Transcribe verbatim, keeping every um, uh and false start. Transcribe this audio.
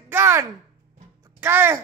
gun. Okay?